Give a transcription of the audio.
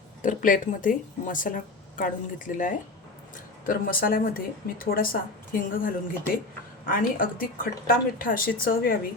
तर प्लेटमध्ये मसाला काढून घेतलेला आहे. तर मसाल्यामध्ये मी थोडासा हिंग घालून घेते आणि अगदी खट्टा मिठ्ठा अशी चव यावी.